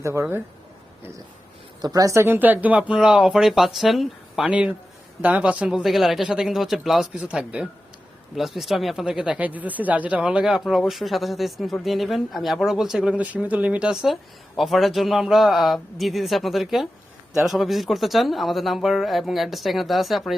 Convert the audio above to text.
নিতে পারবে। এই যে। তো প্রাইসটা কিন্তু একদম আপনারা অফারে পাচ্ছেন, পানির দামে পাচ্ছেন বলতে গেলে। আর এটার সাথে কিন্তু হচ্ছে ব্লাউজ পিসও থাকবে। ব্লাউজ পিসটা আমি আপনাদেরকে দেখাই দিতেছি। যার যেটা ভালো লাগে আপনারা অবশ্যই সাথে সাথে স্ক্রিনশট দিয়ে নেবেন। আমি আবারও বলছি, এগুলো কিন্তু সীমিত লিমিট আছে, অফারের জন্য আমরা দিয়ে দিতেছি আপনাদেরকে। যারা সবাই ভিজিট করতে চান, আমাদের নাম্বার এবং অ্যাড্রেসটা এখানে দেওয়া আছে, আপনারা।